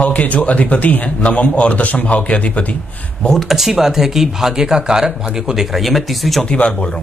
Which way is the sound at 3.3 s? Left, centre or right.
Centre.